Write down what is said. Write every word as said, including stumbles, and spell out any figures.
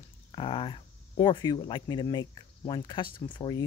Uh, or if you would like me to make one custom for you.